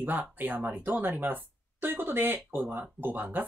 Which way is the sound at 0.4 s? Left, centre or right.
Right.